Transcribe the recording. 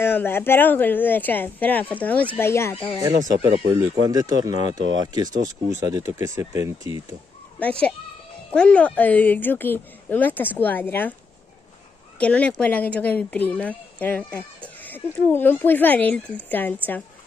Vabbè, però, cioè, però ha fatto una cosa sbagliata. E lo so, però poi lui quando è tornato ha chiesto scusa, ha detto che si è pentito. Ma cioè, quando giochi in un'altra squadra, che non è quella che giocavi prima, tu non puoi fare l'esultanza.